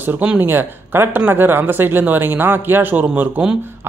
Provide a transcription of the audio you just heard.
இருக்கும். நீங்கள் கலெக்டர் நகர் அந்த சைட்லேருந்து வரீங்கன்னா கியா ஷோரூம் இருக்கும்.